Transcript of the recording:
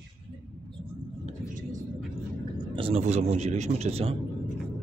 Znowu zabłądziliśmy, czy co?